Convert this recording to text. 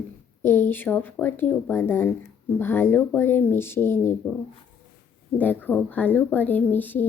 এই সবকটি উপাদান ভালো করে মিশিয়ে নেব। দেখো, ভালো করে মিশিয়ে।